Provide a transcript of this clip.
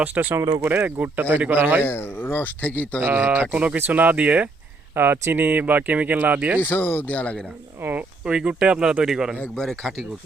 রসটা সংগ্রহ করে গুড়টা তৈরি করা হয়। রস থেকেই তৈরি হয়, খাঁটি। কোনো কিছু না দিয়ে, চিনি বা কেমিক্যাল না দিয়ে, কিছু দেওয়া লাগে না। ওই গুড়টাই আপনারা তৈরি করেন। একবারে খাঁটি গুড়।